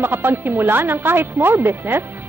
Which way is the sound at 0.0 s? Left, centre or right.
Right.